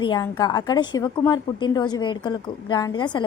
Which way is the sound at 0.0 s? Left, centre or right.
Centre.